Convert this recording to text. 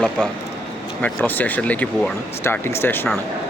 നമ്മളപ്പോൾ മെട്രോ സ്റ്റേഷനിലേക്ക് പോവാണ്. സ്റ്റാർട്ടിങ് സ്റ്റേഷനാണ്.